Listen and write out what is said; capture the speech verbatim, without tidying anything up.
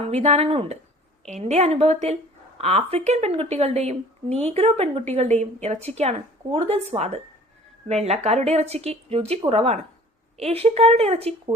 സംവിധാനങ്ങളുണ്ട്. എന്റെ അനുഭവത്തിൽ ആഫ്രിക്കൻ പെൺകുട്ടികളുടെയും നീഗ്രോ പെൺകുട്ടികളുടെയും ഇറച്ചിക്കാണ് കൂടുതൽ സ്വാദ്. വെള്ളക്കാരുടെ ഇറച്ചിക്ക് രുചി കുറവാണ്. ഏഷ്യക്കാരുടെ ഇറച്ചി.